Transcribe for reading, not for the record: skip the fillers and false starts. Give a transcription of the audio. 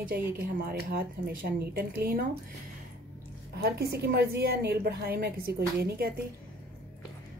चाहिए कि हमारे हाथ हमेशा neat and clean हो। हर किसी की मर्ज़ी है, नेल बढ़ाएं, मैं किसी को ये नहीं कहती।